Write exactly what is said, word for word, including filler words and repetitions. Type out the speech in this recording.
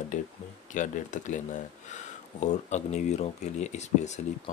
Date में क्या date तक लेना है। और अग्निवीरों के लिए स्पेशली।